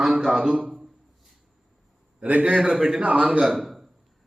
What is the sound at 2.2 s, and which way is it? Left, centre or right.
Speech, right.